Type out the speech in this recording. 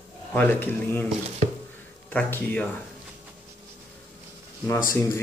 Olha que lindo. Tá aqui, ó. Nosso envio.